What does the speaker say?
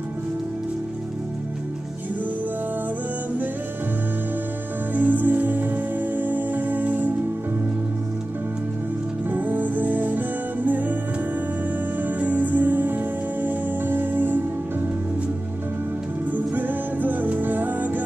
You are amazing, more than amazing. Forever our God.